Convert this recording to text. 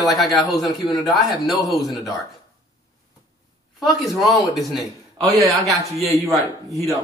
Like I got hoes I'm keeping in the dark. I have no hoes in the dark. Fuck is wrong with this nigga? Oh yeah, I got you. Yeah, you right. He don't.